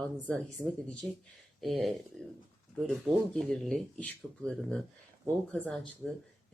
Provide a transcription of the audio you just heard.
Hizmet edecek böyle bol gelirli iş kapılarını, bol kazançlı.